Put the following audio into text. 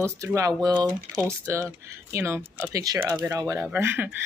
Goes through, I will post a, you know, a picture of it or whatever.